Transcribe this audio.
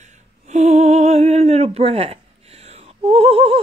Oh, that little brat. Oh.